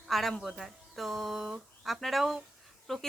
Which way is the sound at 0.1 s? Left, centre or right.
Centre.